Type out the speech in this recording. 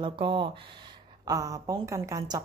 แล้วก็ ป้องกันการจับ